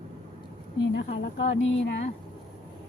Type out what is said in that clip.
นี่นะคะ แล้วก็นี่นะ